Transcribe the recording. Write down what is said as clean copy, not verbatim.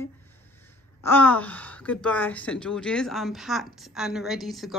Ah, oh, goodbye, St. George's. I'm packed and ready to go.